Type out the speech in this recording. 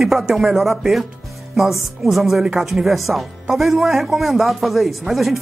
E para ter um melhor aperto, nós usamos o alicate universal. Talvez não é recomendado fazer isso, mas a gente